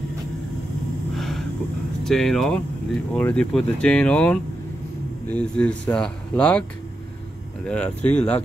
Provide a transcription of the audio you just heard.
Put chain on. We already put the chain on. This is lock. There are three lock.